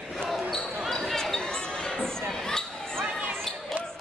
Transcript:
It's only 7.7 seconds.